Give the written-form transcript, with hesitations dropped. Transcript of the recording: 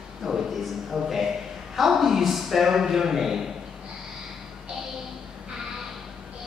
No, it isn't. Okay. How do you spell your name? A I.